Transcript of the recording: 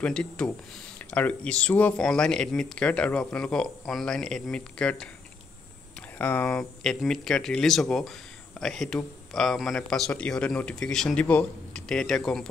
22। আৰু issue of online admit card, আৰু আপোনালোকৰ online admit card release হ'ব, সেইটো মানে পাছত ইহঁতে ন'টিফিকেশ্যন দিব, তেতিয়া এতিয়া গম।